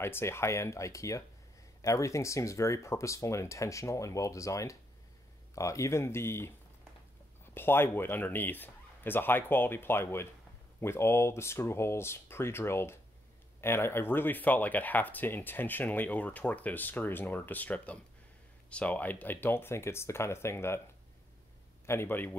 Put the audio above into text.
I'd say high-end IKEA. Everything seems very purposeful and intentional and well-designed. Even the plywood underneath is a high-quality plywood with all the screw holes pre-drilled, and I really felt like I'd have to intentionally over-torque those screws in order to strip them. So I don't think it's the kind of thing that anybody